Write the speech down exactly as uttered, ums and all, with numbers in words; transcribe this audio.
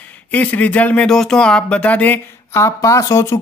इस रिजल्ट में दोस्तों आप बता दें आप पास हो चुके।